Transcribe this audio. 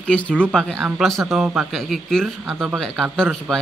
Kikis dulu pakai amplas atau pakai kikir atau pakai cutter supaya